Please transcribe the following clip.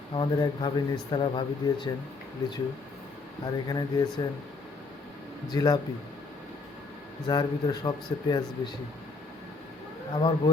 আমাদের এক ভাবি নিচতলা ভাবি দিয়েছেন লিচু, আর এখানে দিয়েছেন জিলাপি, যার ভিতরে সবচেয়ে পেঁয়াজ বেশি। আমার।